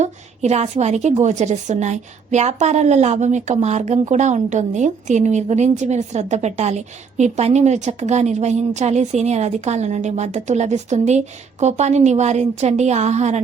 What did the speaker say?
ఈ రాశి వారికి గోచరిస్తున్నాయి. వ్యాపారంలో లాభం యొక్క మార్గం కూడా ఉంటుంది. దీని గురించి మీరు శ్రద్ధ పెట్టాలి. మీ పని మీరు చక్కగా నిర్వహించాలి. సీనియర్ అధికారుల నుండి మద్దతు లభిస్తుంది. కోపాన్ని నివారించండి. ఆహార.